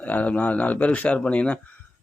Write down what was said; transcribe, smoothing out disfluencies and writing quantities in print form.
நாலு பேருக்கு ஷேர் பண்ணிங்கன்னா.